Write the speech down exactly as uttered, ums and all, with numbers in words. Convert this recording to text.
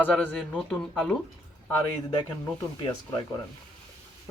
বাজারে যে নতুন আলু আর এই দেখেন নতুন পেঁয়াজ ক্রয় করেন।